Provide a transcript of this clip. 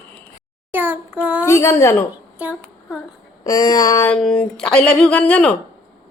কি গান জানো? I love you গান জানো?